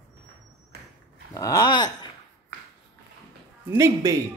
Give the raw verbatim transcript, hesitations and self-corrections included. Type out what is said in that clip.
Đấy. Ninh Bình.